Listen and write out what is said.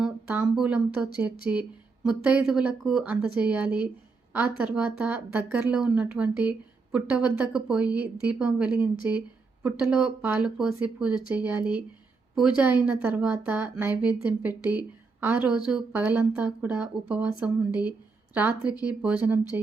తాంబూలంతో చేర్చి ముత్తైదువులకు అందజేయాలి. ఆ తర్వాత దగ్గరలో ఉన్నటువంటి పుట్ట వద్దకు పోయి దీపం వెలిగించి పుట్టలో పాలు పోసి పూజ చేయాలి. పూజ అయిన తర్వాత నైవేద్యం పెట్టి ఆ రోజు పగలంతా కూడా ఉపవాసం ఉండి రాత్రికి భోజనం చేయాలి.